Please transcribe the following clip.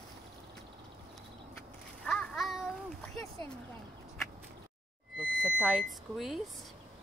Uh-oh, prison gate. Looks a tight squeeze.